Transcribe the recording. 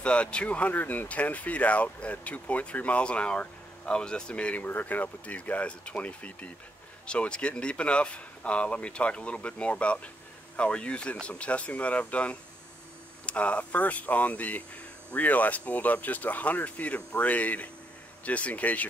210 feet out at 2.3 miles an hour, I was estimating we were hooking up with these guys at 20 feet deep. So it's getting deep enough. Let me talk a little bit more about how I used it and some testing that I've done. First, on the reel, I spooled up just 100 feet of braid, just in case you